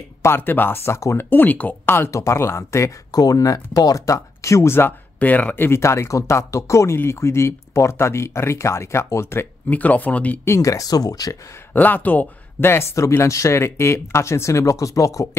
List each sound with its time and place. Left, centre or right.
0.4 s speech: left
1.3 s speech: left
2.0 s speech: left
3.1 s speech: left
4.7 s speech: left
5.7 s speech: left
9.7 s speech: left
10.4 s speech: left
11.7 s speech: left